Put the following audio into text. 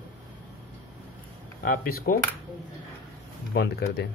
आप इसको बंद कर दें।